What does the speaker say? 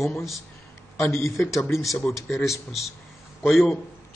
Hormones and the effector brings about a response. Kwa hiyo.